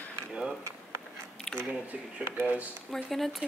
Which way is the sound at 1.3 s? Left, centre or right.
Centre.